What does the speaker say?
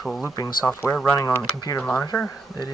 Looping software running on the computer monitor that